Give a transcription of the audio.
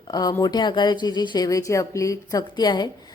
मोठ्या आकाराची जी शेवेची आपली चकती आहे.